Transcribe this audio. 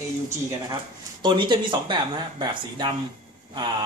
AUG กันนะครับ ตัวนี้จะมี 2 แบบนะฮะแบบสีดำ